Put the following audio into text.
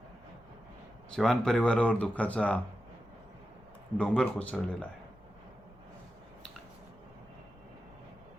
चव्हाण परिवारावर दुःखाचा डोंगर कोसळलेला आहे.